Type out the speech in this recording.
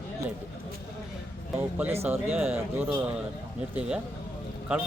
ನಾವು ಪೊಲೀಸ್ ಅವ್ರಿಗೆ ದೂರು ನೀಡ್ತೀವಿ. ಕಳ್ಳರು.